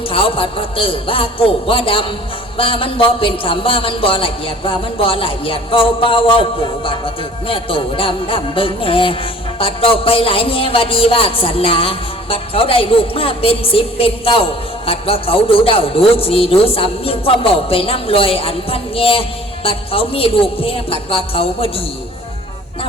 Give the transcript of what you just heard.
ขาวผัดว่าเตอว่าโก้ว่าดำว่ามันบ่เป็นคำว่ามันบ่ละเอียดว่ามันบ่ละเอียดเว้าเป้าเว้าปูบัดว่าถึกแม่โตดำดำเบิ่งแน่ปัดเราไปหลายแง่ว่าดีวาสนา บัดเขาได้ลูกมาเป็นสิบเป็นเก้าบัดว่าเขาดูเด้าดูสีดูสำมีความบอกไปน้ำลอยอันพันแง่บัดเขามีลูกแพ้ผัดว่าเขาบ่ดี น้